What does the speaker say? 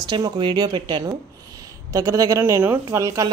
Time ఒక video పెట్టాను. దగ్గర దగ్గర నేను 12 కలర్స్.